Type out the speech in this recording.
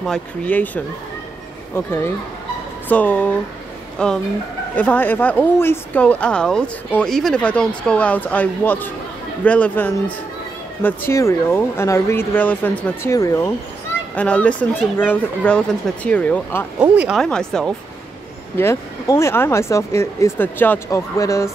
My creation. Okay, so if I always go out, or even if I don't go out, I watch relevant material and I read relevant material and I listen to relevant material. Only I myself is the judge of whether.